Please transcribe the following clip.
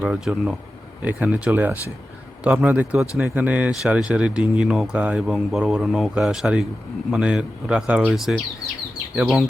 জন্য এখানে চলে আসে। তো আপনারা দেখতে পাচ্ছেন এখানে সারি সারি ডিঙ্গি নৌকা এবং বড় বড় নৌকা সারি মানে রাখা রয়েছে এবং।